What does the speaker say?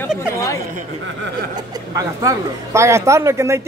No hay. Para gastarlo. Para gastarlo, que no hay.